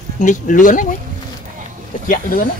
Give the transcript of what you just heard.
នេះលឿនហ្នឹងវិញត្រជាក់លឿន។